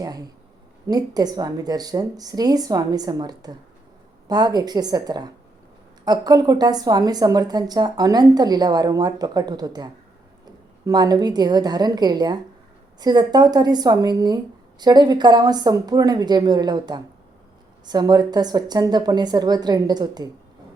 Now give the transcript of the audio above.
आहे. नित्य स्वामी दर्शन, श्री स्वामी समर्थ. भाग 117. अक्कलकोटात स्वामी समर्थांच्या अनंत लीला वारंवार प्रकट होत होत्या. मानवी देह धारण केलेल्या श्री दत्तावतारी स्वामींनी षडविकारांवर संपूर्ण विजय मिळवलेला होता. समर्थ स्वच्छंदपणे सर्वत्र हिंडत होते.